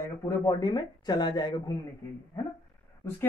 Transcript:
पूरे बॉडी में चला जाएगा घूमने के लिए, है ना। उसके।